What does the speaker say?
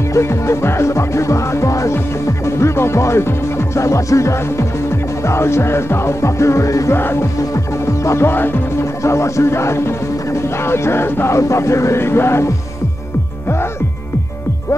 Where's the fucking bad boys? You my boy, say what you get. No tears, no fucking regret. My boy, say what you get. No tears, no fucking regret. Hey?